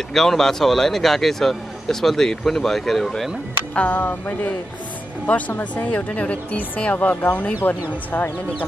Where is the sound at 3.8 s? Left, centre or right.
Left.